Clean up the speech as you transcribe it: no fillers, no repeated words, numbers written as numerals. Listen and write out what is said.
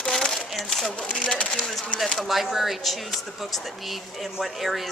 Book, and so what we do is we let the library choose the books that need in what areas.